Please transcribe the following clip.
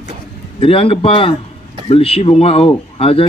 Re·anggipa bilsi bongao